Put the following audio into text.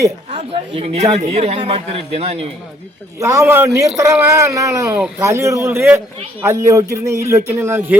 ಈಗ ನೀರ್ ಹೆಂಗ್ ಮಾಡ್ತೀರಿ ದಿನ ನೀವು? ಯಾವ ನೀರು ತರವ ನಾನು ಖಾಲಿ ಇರುದಿಲ್ರಿ. ಅಲ್ಲಿ ಹೋಗಿರ್ನಿ, ಇಲ್ಲಿ ಹೋಗ್ತೀನಿ ನನಗೆ.